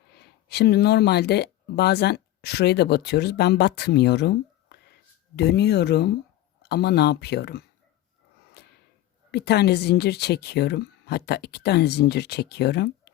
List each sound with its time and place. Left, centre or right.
0.1 s a woman's voice: left
8.6 s a sound: left
9.3 s a woman's voice: left